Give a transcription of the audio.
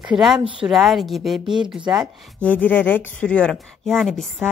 Krem sürer gibi bir güzel yedirerek sürüyorum. Yani biz